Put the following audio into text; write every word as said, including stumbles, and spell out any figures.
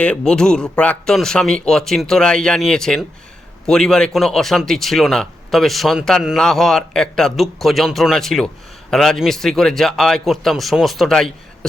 বধূর প্রাক্তন স্বামী অচিন্ত রায় জানিয়েছেন, পরিবারে কোনো অশান্তি ছিল না, তবে সন্তান না হওয়ার একটা দুঃখ যন্ত্রণা ছিল। রাজমিস্ত্রি করে যা আয় করতাম সমস্তটাই।